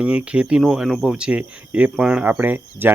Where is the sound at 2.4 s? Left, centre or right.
Right.